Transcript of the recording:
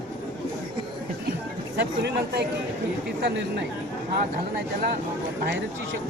साहेब, तुम्ही म्हणताय की युतीचा निर्णय हा झाला नाही, त्याला बाहेरची शक्ती.